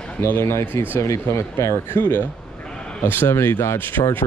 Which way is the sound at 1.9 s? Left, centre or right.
Left.